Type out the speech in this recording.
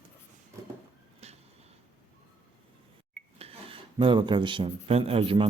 Merhaba kardeşlerim, ben Ercüment.